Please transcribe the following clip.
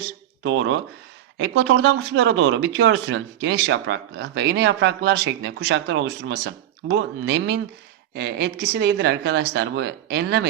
Doğru. Ekvatordan kutuplara doğru bitki örtüsünün geniş yapraklı ve iğne yapraklılar şeklinde kuşaklar oluşturması. Bu nemin etkisi değildir arkadaşlar. Bu enlem.